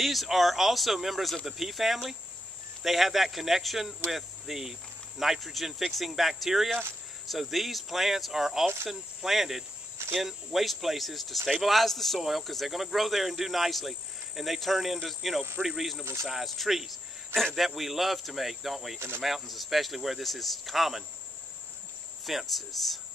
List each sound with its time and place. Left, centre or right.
0.0 s speech: centre
16.0 s speech: right
16.3 s speech: centre
18.9 s speech: right
19.2 s speech: centre
22.2 s speech: centre